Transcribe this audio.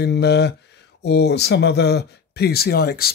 in there, or some other PCI